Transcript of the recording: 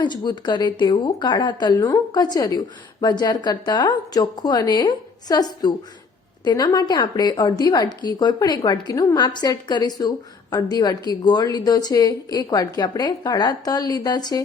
મજબૂત કરે તેવું કાળા તલનું કચરિયું, બજાર કરતાં ચોખ્ખું અને સસ્તું. તેના માટે આપણે અડધી વાટકી, કોઈપણ એક વાટકીનું માપ સેટ કરીશું. અડધી વાટકી ગોળ લીધો છે, એક વાટકી આપણે કાળા તલ લીધા છે.